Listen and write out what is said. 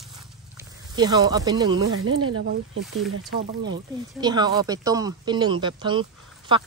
ที่เฮาเอาไปนึ่งมื้อหั้น เนี่ย ระวังเห็นตีนนะ ช่อบักใหญ่ ที่เฮาเอาไปต้มไปนึ่งแบบทั้งฟัก